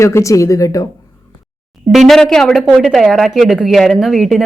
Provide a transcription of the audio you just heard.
ഒക്കെ ചെയ്തു കേട്ടോ. ഡിന്നറൊക്കെ അവിടെ പോയിട്ട് തയ്യാറാക്കി എടുക്കുകയായിരുന്നു. വീട്ടിൽ നിന്ന്.